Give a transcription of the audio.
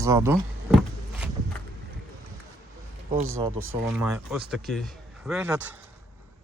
Позаду салон має ось такий вигляд.